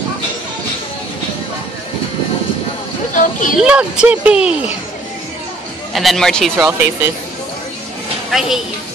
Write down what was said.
You're so cute. Look, Tippy! And then more cheese roll faces. I hate you.